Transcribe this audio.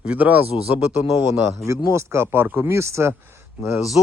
Відразу забетонована відмостка, паркомісце.